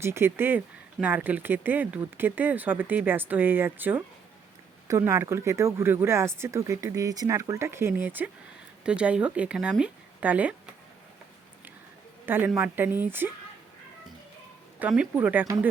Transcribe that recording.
খেতে, নারকেল খেতে, দুধ খেতে সবেতেই ব্যস্ত হয়ে যাচ্ছে। তো নারকেল খেতেও ঘুরে ঘুরে আসছে, তোকে একটু দিয়েছি নারকেলটা, খেয়ে নিয়েছে। তো যাই হোক, এখানে আমি তালের মাঠটা নিয়েছি। তো আমি পুরোটা এখন।